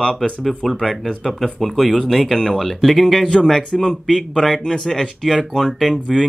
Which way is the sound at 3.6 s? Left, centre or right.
Left.